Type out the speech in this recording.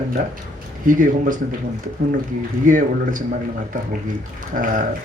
ತಂಡ ಹೀಗೆ ಹುಮ್ಮಸ್ಸಿನಿಂದ ಮುನ್ನುಗ್ಗಿ, ಹೀಗೆ ಒಳ್ಳೊಳ್ಳೆ ಸಿನಿಮಾಗಳನ್ನ ಮಾಡ್ತಾ ಹೋಗಿ.